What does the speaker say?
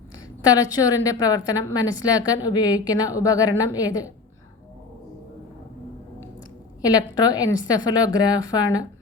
തലച്ചോറിൻ്റെ പ്രവർത്തനം മനസ്സിലാക്കാൻ ഉപയോഗിക്കുന്ന ഉപകരണം ഏത്? ഇലക്ട്രോ എൻസെഫലോഗ്രാഫാണ്.